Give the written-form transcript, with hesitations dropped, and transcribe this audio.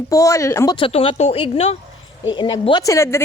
Pool. Ambot sa tunga tuig, no. Eh, nagbuhat sila diri.